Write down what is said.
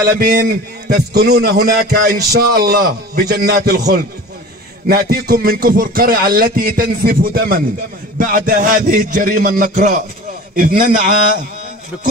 العالمين تسكنون هناك إن شاء الله بجنات الخلد. نأتيكم من كفر قرع التي تنزف دما بعد هذه الجريمة النكراء، إذ ننعى.